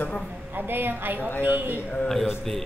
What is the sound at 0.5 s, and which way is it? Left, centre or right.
A woman's voice, right.